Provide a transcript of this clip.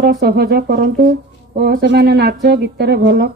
ସହଜ କରନ୍ତୁ ଓ ସେମାନେ ନାଚ ଗୀତରେ ଭଲ।